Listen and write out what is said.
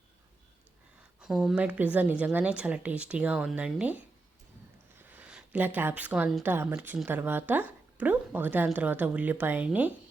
Home made pizza నిజంగానే చాలా టేస్టీగా ఉందండి. ఇలా క్యాప్సికమ్ అంతా అమర్చిన తర్వాత ఇప్పుడు ఒకదాని తర్వాత ఉల్లిపాయని.